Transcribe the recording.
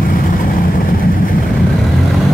(no speech)